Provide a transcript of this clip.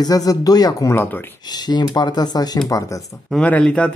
Utilizează doi acumulatori, și în partea asta și în partea asta. În realitate